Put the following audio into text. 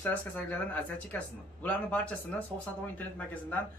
Kasalliklardan aziyat chekasizmi? Bularni barchasini Sof Savdo internet magazindan.